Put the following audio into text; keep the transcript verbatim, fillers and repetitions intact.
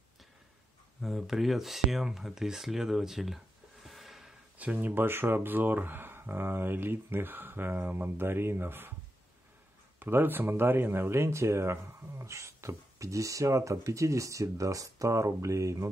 Привет всем, это исследователь. Сегодня небольшой обзор элитных мандаринов. Продаются мандарины в ленте что пятьдесят, от пятидесяти до ста рублей, ну.